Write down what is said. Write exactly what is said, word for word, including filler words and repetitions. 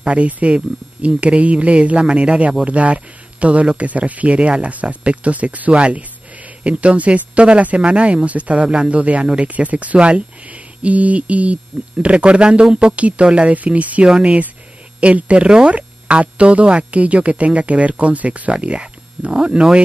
Parece increíble es la manera de abordar todo lo que se refiere a los aspectos sexuales. Entonces, toda la semana hemos estado hablando de anorexia sexual y, y recordando un poquito, la definición es el terror a todo aquello que tenga que ver con sexualidad, ¿no? No.